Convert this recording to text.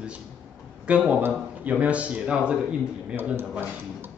行，跟我们有没有写到这个硬体没有任何关系。